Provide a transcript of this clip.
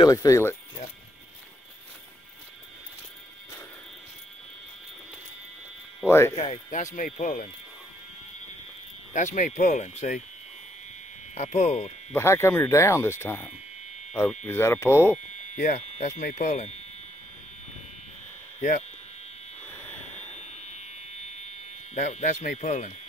Really feel it. Yeah. Wait. Okay, that's me pulling. That's me pulling, see? I pulled. But how come you're down this time? Oh, is that a pull? Yeah, that's me pulling. Yep. That's me pulling.